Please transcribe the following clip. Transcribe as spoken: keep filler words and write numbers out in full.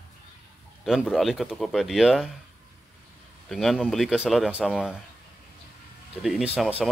Dan beralih ke Tokopedia dengan membeli reseller yang sama. Jadi ini sama-sama.